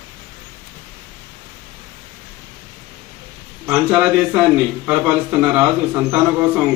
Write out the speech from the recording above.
పాంచాల దేశాన్ని పరిపాలిస్తున్న రాజు సంతానం కోసం.